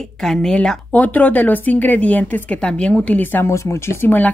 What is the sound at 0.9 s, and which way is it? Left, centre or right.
Speech, left.